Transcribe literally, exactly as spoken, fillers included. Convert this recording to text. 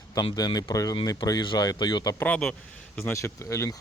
Там, де не про- не проїжджає Toyota Prado, значить, Лінх.